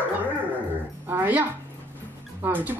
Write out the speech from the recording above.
哎呀，哎，这。